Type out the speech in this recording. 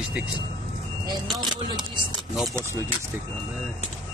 Logistics. And Novo Logistics. Novos Logistics.